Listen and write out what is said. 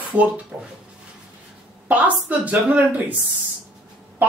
Fourth problem. Pass the journal entries.